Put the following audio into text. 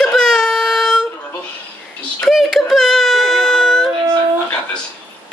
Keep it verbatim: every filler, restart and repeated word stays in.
Peekaboo! Peekaboo! Thanks, I, I've got this.